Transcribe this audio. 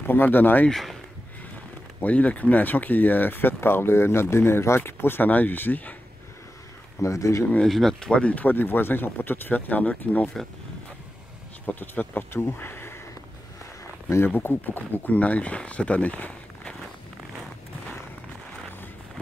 Pas mal de neige. Vous voyez l'accumulation qui est faite par notre déneigeur qui pousse la neige ici. On avait déjà neigé notre toit. Les toits des voisins ne sont pas toutes faites. Il y en a qui l'ont fait. C'est pas tout fait partout. Mais il y a beaucoup, beaucoup, beaucoup de neige cette année.